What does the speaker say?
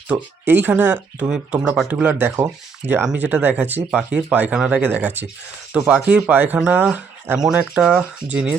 তো এইখানে তোমরা পার্টিকুলার দেখো যে আমি যেটা দেখাচ্ছি পাখির পায়খানাটাকে দেখাচ্ছি। তো পাখির পায়খানা এমন একটা জিনিস।